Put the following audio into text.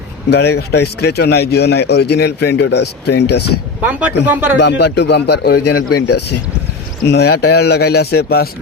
গাড়ি একটা স্ক্র্যাচও নাই, জিও নাই, অরিজিনাল পেইন্ট আছে। Bumper to bumper. Bumper to bumper original paint আছে। নয়া টায়ার লাগাইলে আছে। পাঁচ।